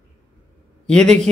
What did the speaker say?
ये देखिए।